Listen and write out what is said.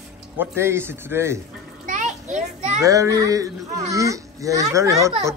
What day is it today? That is the Very, yeah, it's very hot, but.